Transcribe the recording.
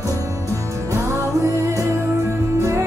I will.